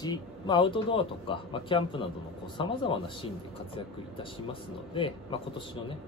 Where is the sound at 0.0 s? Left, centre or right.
Centre.